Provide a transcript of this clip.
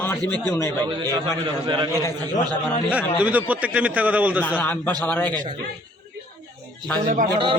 আমার টিমে কেউ নাই ভাই, এই বাড়িতে আমি একাই থাকি, বাসা ভাড়া নিয়ে। তুমি তো প্রত্যেকটা মিথ্যা কথা বলতেছো। না, আমি বাসা ভাড়া একাই থাকি ভাই।